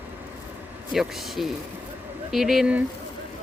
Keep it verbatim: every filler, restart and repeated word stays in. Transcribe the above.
역시 일 인.